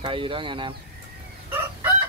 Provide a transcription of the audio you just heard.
Cây đó nha anh em.